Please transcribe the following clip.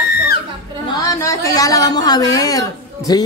No, no, es que ya la vamos a ver. Sí.